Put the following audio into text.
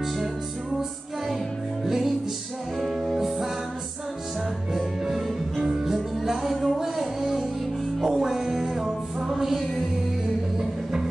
To escape, leave the shade, and find the sunshine, baby. Let me light the way, away on from here.